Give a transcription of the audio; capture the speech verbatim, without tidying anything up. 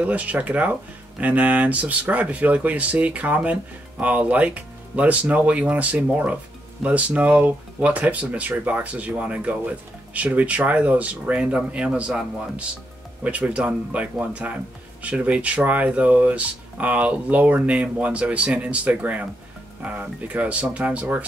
Playlist, check it out, and then subscribe if you like what you see. Comment, uh, like, let us know what you want to see more of. Let us know what types of mystery boxes you want to go with. Should we try those random Amazon ones, which we've done like one time? Should we try those uh, lower name ones that we see on Instagram? Uh, because sometimes it works.